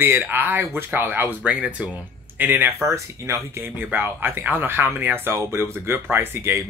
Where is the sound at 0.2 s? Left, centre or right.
Right.